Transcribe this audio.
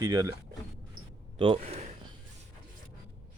Dia le. To.